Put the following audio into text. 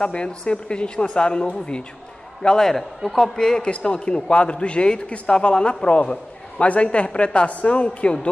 Sabendo sempre que a gente lançar um novo vídeo. Galera, eu copiei a questão aqui no quadro do jeito que estava lá na prova, mas a interpretação que eu